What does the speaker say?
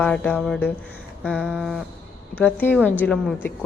ಆವಡ್ ಪ್ರತಿ ಒಂಜಿಲ ಮೂಲು ತಿಕ್ಕುಂಡು.